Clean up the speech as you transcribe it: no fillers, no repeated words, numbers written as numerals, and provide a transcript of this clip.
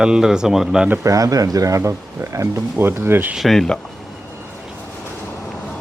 നല്ല രസം വന്നിട്ടുണ്ട്. അതിന്റെ പാൻറ് കാണിച്ചു തരാം കേട്ടോ. പാൻറ്റും ഒരു രക്ഷയില്ല.